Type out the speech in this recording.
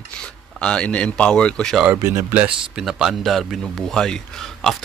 Ini-empower ko siya or binibless, pinapaandar, binubuhay. After